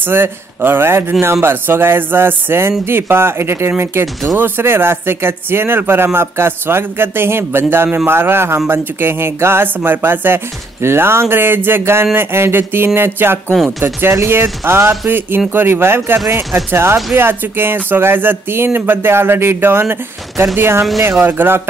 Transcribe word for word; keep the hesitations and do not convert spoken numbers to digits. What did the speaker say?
Red number. So guys Sandeepa entertainment के दूसरे रास्ते का चैनल पर हम आपका स्वागत करते हैं। बंदा में मार रहा, हम बन चुके हैं घास, हमारे पास है long range gun and तीन चाकू। तो चलिए आप इनको रिवाइव कर रहे हैं। अच्छा आप भी आ चुके हैं। सो गाइस तीन बंदे ऑलरेडी डाउन कर दिया हमने और ग्लॉक।